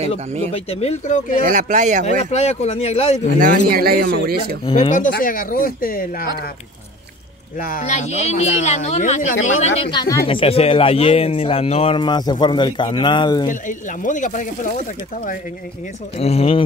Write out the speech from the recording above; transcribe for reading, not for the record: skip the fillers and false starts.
Los 20,000 creo que ya. En la playa, fue. En la playa con la niña Gladys. Andaba niña Gladys Mauricio. Fue cuando se agarró la Jenny y la Norma, que se iban del canal. Que la Jenny, la Norma se fueron del canal. La Mónica parece que fue la otra que estaba en eso.